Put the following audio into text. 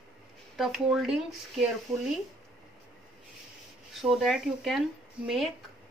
the foldings carefully so that you can make